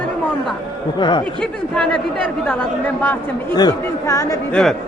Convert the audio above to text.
Ondan. 2000 tane biber fidaladım ben bahçeme. 2000 tane biber. Evet.